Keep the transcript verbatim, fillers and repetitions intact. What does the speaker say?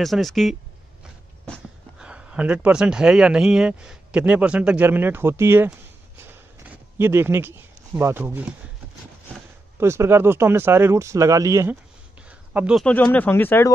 इसकी hundred percent है या नहीं है, कितने परसेंट तक जर्मिनेट होती है, ये देखने की बात होगी। तो इस प्रकार दोस्तों हमने सारे रूट्स लगा लिए हैं। अब दोस्तों जो हमने फंगिसाइड।